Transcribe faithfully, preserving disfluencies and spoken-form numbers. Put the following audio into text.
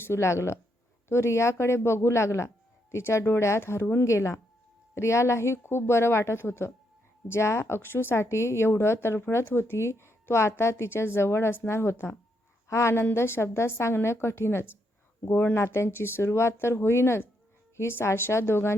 दिसू लागलं. तो रियाकडे बघू लागला. तिच्या डोळ्यात हरवून गेला. रियालाही खूप बरं वाटत होतं. ज्या अक्षूसाठी एवढं तडफडत होती तो आता तिच्या जवळ असणार होता. हा आनंद शब्दात सांगणं कठीणच. गोड नात्यांची सुरुवात तर होईलच हीच आशा दोघां.